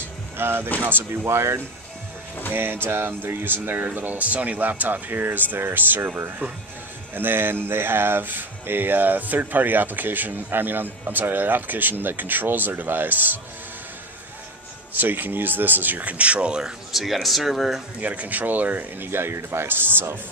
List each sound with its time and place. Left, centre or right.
0.4 s a sound: right
0.7 s speech: right
1.2 s speech: right
2.5 s speech: right
15.0 s speech: right; by 16.7 s centre
16.9 s speech: centre
18.0 s speech: right
19.0 s speech: right